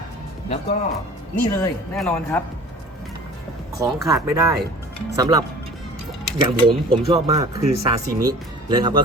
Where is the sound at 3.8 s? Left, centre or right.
Centre.